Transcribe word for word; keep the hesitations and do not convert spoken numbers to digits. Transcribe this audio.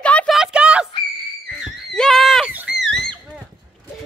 Go first, girls! Yes!